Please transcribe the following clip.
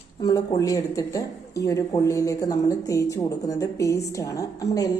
നമ്മൾ കൊള്ളി എടുത്തിട്ട് ഈ ഒരു കൊള്ളിയിലേക്ക് നമ്മൾ തേച്ച് കൊടുക്കുന്നത് പേസ്റ്റാണ്. നമ്മൾ.